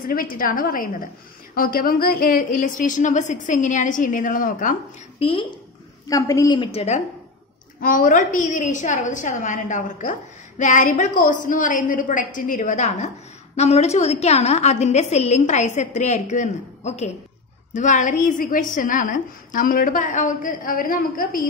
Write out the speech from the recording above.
പറ്റിയിട്ടാണ് പറയുന്നത്. ഓക്കെ, അപ്പൊ നമുക്ക് ഇലസ്ട്രേഷൻ നമ്പർ 6 എങ്ങനെയാണ് ചെയ്യേണ്ടതെന്നുള്ളത് നോക്കാം. P company limited overall PV ratio 60% ഉണ്ട് അവർക്ക്. വാരിയബിൾ കോസ്റ്റ് എന്ന് പറയുന്ന ഒരു പ്രൊഡക്റ്റിന്റെ 20 ആണ്. നമ്മളോട് ചോദിക്കുകയാണ് അതിന്റെ സെല്ലിംഗ് പ്രൈസ് എത്രയായിരിക്കും എന്ന്. ഓക്കെ, ഇത് വളരെ ഈസി ക്വസ്റ്റ്യൻ ആണ്. നമ്മളോട് അവർ നമുക്ക് പി